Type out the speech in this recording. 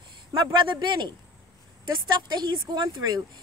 My brother Benny, the stuff that he's going through.